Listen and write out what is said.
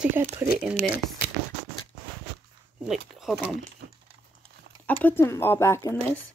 I think I put it in this. Like, hold on. I put them all back in this.